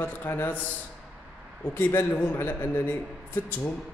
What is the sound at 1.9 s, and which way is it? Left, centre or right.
A man's voice, left.